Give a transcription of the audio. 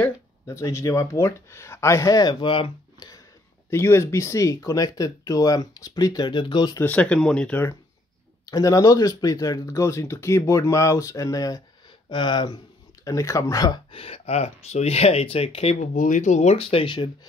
That's HDMI port. I have the USB-C connected to a splitter that goes to a second monitor, and then another splitter that goes into keyboard, mouse, and a camera. So yeah, it's a capable little workstation.